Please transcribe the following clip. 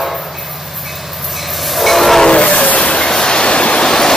(no speech)